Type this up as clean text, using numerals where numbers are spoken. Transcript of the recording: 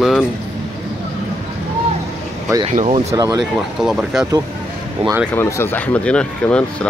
كمان. طيب إحنا هون، السلام عليكم ورحمة الله وبركاته، ومعنا كمان أستاذ أحمد هنا كمان. السلام.